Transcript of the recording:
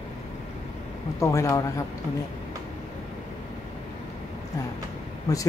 Auto ให้เรานะครับตัวนี้ เมื่อเชื่อ